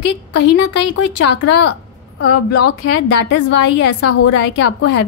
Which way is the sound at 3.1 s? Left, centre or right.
Left.